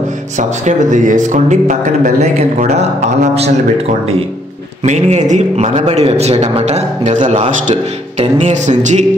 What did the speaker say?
Subscribe అయితే చేసుకోండి, పక్కన బెల్ ఐకాన్ కూడా ఆల్ ఆప్షన్లు పెట్టుకోండి. మెయిన్గా ఇది మనబడి వెబ్సైట్ అన్నమాట. గత లాస్ట్ 10 years నుంచి